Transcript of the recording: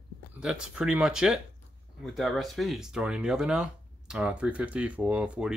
That's pretty much it with that recipe. You just throw it in the oven now. 350 for 40.